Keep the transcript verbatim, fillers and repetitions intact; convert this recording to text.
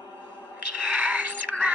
Kiss my.